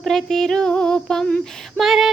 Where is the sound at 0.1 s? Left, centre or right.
Centre.